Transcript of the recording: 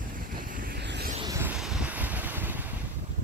(no speech)